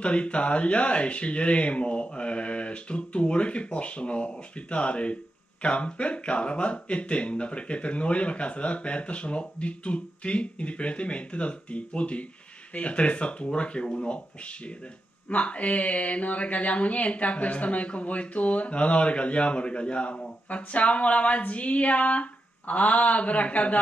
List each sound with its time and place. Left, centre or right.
0.0 s speech: left